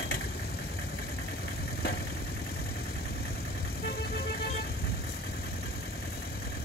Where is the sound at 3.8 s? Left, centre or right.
Left.